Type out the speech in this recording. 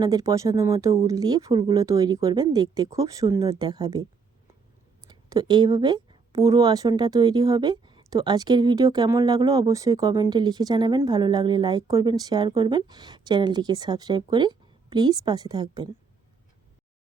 আপনাদের পছন্দ মতো উল দিয়ে ফুলগুলো তৈরি করবেন, দেখতে খুব সুন্দর দেখাবে। তো এইভাবে পুরো আসনটা তৈরি হবে। তো আজকের ভিডিও কেমন লাগলো অবশ্যই কমেন্টে লিখে জানাবেন। ভালো লাগলে লাইক করবেন, শেয়ার করবেন, চ্যানেলটিকে সাবস্ক্রাইব করে প্লিজ পাশে থাকবেন।